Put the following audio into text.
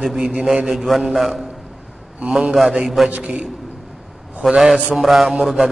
د بې دینۍ د ژوند نه مونږه دی بچ کی. خدای څومره مرده.